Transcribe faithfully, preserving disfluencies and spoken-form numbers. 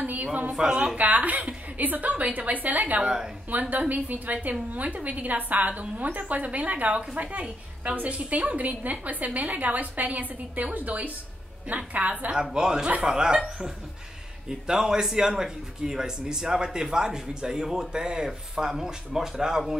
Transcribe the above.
E vamos, vamos colocar isso também, então vai ser legal. Vai. O ano de dois mil e vinte vai ter muito vídeo engraçado, muita coisa bem legal que vai ter aí. Pra vocês que tem um grid, né? Vai ser bem legal a experiência de ter os dois na casa. Tá bom, deixa eu falar. Então, esse ano aqui que vai se iniciar, vai ter vários vídeos aí. Eu vou até mostrar alguns.